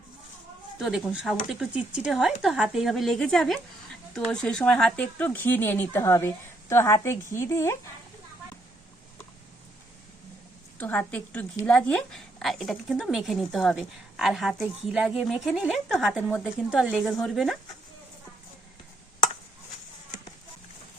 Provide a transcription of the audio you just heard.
তো দেখুন সাবু তো একটু চিটচিটে হয়, তো হাতে এইভাবে লেগে যাবে। তো সেই সময় হাতে একটু ঘি নিয়ে নিতে হবে। তো হাতে ঘি দিয়ে, তো হাতে একটু ঘি লাগিয়ে আর এটাকে কিন্তু মেখে নিতে হবে। আর হাতে ঘি লাগিয়ে মেখে নিলে তো হাতের মধ্যে কিন্তু আর লেগে ধরবে না।